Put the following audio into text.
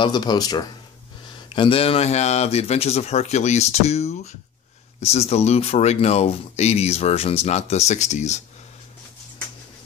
Love the poster. And then I have The Adventures of Hercules 2. This is the Lou Ferrigno 80s versions, not the 60s.